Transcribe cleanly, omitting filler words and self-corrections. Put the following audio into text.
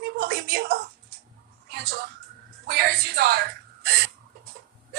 People leave me alone. Angela, where is your daughter?